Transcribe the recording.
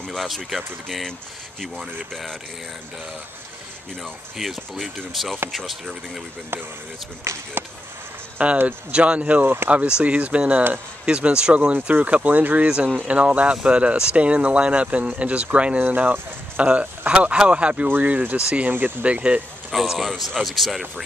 Me last week after the game, he wanted it bad, and you know, he has believed in himself and trusted everything that we've been doing, and it's been pretty good. John Hill, obviously he's been struggling through a couple injuries and all that, but staying in the lineup and just grinding it out. How happy were you to just see him get the big hit? Oh, I was excited for